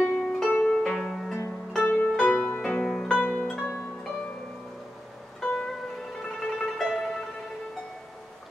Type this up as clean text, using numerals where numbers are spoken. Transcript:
(no speech)